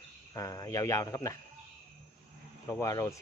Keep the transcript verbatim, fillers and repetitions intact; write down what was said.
อ่ายาวๆนะครับนะ เพราะว่าเรา